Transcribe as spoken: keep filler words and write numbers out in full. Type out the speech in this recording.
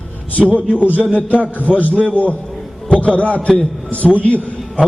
Сьогодні вже не так важливо покарати своїх, але